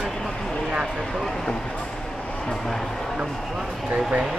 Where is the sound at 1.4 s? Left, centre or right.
Left.